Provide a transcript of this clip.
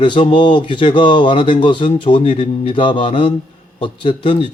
그래서 뭐 규제가 완화된 것은 좋은 일입니다만은 어쨌든.